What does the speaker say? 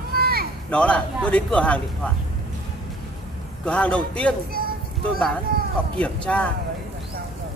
Đó là tôi đến cửa hàng điện thoại. Cửa hàng đầu tiên tôi bán, họ kiểm tra.